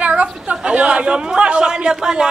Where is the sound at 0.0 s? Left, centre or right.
Right.